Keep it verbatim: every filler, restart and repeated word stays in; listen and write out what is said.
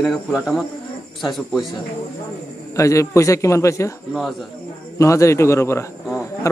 এনেকৈ খোলা টাইমত চাইছোঁ পইচা। পইচা কিমান পাইছে? ন হাজাৰ। ন হাজাৰ এইটো ঘৰৰ পৰা। অঁ।